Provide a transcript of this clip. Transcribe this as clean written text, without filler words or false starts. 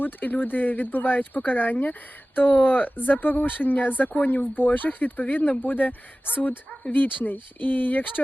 І люди відбувають покарання, то за порушення законів Божих відповідно буде суд вічний. І якщо